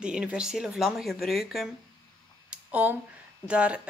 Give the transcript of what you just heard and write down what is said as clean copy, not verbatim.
Die universele vlammen gebruiken om daar